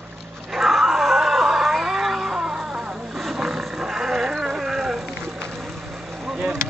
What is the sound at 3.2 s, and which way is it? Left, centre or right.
Roaring cats, centre.